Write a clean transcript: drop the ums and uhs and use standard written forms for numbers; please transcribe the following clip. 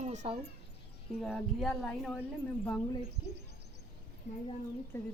సావు ఇక గియాలు అయిన వాళ్ళే మేము బంగులు ఎక్కి మైదానంలో ఇట్లా.